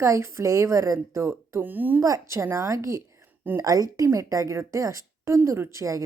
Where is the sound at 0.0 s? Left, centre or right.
Right.